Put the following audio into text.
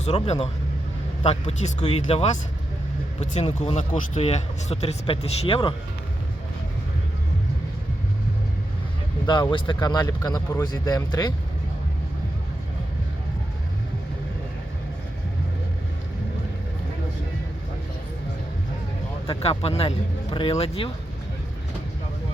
Зроблено. Так, потіскую її для вас. По ціннику вона коштує 135 тисяч євро. Да, ось така наліпка на порозі DM3. Така панель приладів.